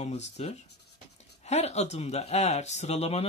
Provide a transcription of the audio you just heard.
Her adımda eğer sıralamanın